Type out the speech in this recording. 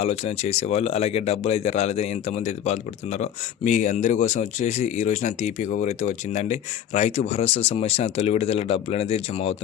ఆలోచన చేసేవాళ్ళు, అలాగే డబ్బులు అయితే రాలేదని ఎంతమంది అయితే బాధపడుతున్నారో మీ అందరి కోసం వచ్చేసి ఈ రోజున తీపి కబురు అయితే వచ్చిందండి. రైతు భరోసా సంబంధించిన తొలి విడతల డబ్బులు అనేది జమ అవుతుంది.